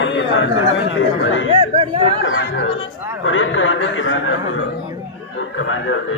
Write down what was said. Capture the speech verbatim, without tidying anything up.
Parade commander के बाद अब कमांडर।